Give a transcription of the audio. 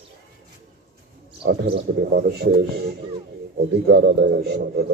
18 কোটি মানুষের অধিকার আদায়ের সংগঠন।